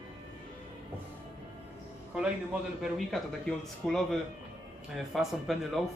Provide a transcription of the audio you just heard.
Kolejny model Berwicka to taki oldschoolowy fason penny.